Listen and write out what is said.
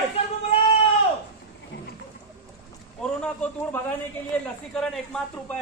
Corona को दूर भगाने के लिए लसीकरण एकमात्र उपाय।